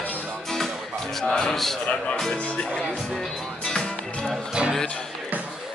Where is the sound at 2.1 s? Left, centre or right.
Centre.